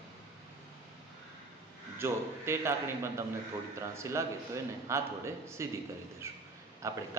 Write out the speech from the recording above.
જો તે ટાંકણી પણ તમને થોડી ત્રાંસી લાગે તો એને હાથ વડે સીધી કરી દેશું. આપણે.